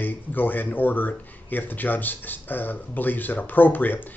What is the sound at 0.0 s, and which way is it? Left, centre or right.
Speech, left.